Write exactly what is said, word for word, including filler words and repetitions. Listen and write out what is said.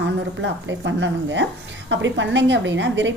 ஆணுறுப்பில் apply பண்ணணுங்க. அப்படி பண்ணீங்க அப்படின்னா விரை.